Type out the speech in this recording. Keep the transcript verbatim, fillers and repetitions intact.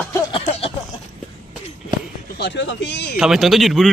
ขอช่วยครับพี่ ทำไมถึงต้องหยุดบุ